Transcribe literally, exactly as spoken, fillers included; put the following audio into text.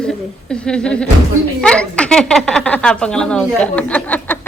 അപ്പൊ നിങ്ങളെ നോക്കാം.